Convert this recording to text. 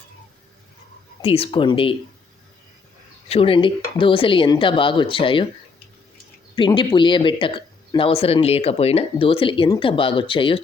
తీసుకోండి. చూడండి దోశలు ఎంత బాగా వచ్చాయో. పిండి పులియబెట్ట అవసరం లేకపోయినా దోశలు ఎంత బాగా వచ్చాయో.